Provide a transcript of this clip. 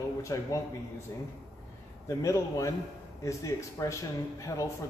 Which I won't be using. The middle one is the expression pedal for